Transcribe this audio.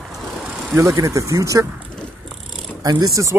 You're looking at the future. And this is what